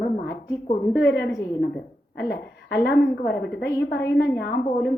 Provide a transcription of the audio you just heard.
മാറ്റി കൊണ്ടുവരികയാണ് ചെയ്യുന്നത്, അല്ലേ? അല്ലാതെ നിങ്ങൾക്ക് പറയാൻ പറ്റില്ല. ഈ പറയുന്ന ഞാൻ പോലും.